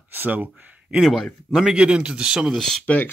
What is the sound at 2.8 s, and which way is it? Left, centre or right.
Speech, left.